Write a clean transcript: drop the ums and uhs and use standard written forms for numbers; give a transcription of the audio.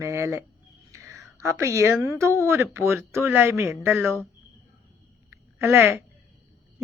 മേലെ. അപ്പൊ എന്തോ ഒരു പൊരുത്തമില്ലായ്മ ഉണ്ടല്ലോ, അല്ലേ?